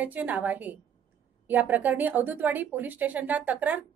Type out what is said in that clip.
नाव आहे. या प्रकरणी अवधूतवाडी पोलीस स्टेशनला तक्रार.